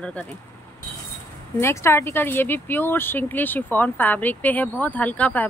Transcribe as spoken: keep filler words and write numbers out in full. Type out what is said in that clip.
करें। Next article ये भी प्योर श्रिंकली शिफॉन फैब्रिक पे है, बहुत हल्का फैब्रिक।